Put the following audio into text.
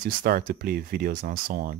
You start to play videos and so on.